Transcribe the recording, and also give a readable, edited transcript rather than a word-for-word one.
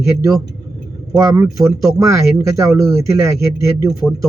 เฮ็ดอยู่ เพราะว่ามันฝนตกมา เห็นเขาเจ้ารื้อ ที่แรกเฮ็ดอยู่ ฝนต